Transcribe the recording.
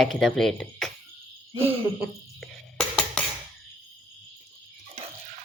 ಹಾಕಿದ ಪ್ಲೇಟ್.